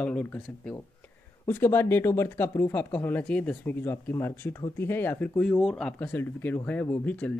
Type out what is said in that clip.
Download कर सकते हो। उसके बाद date of birth का प्रूफ आपका होना चाहिए, 10वीं की जो आपकी मार्कशीट होती है या फिर कोई और आपका सर्टिफिकेट है वो भी चल।